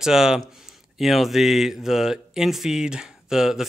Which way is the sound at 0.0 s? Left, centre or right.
Centre.